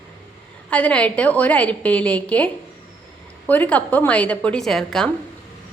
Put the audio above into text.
അതിനായിട്ട് ഒരു അരിപ്പയിലേക്ക് 1 കപ്പ് മൈദപ്പൊടി ചേർക്കാം.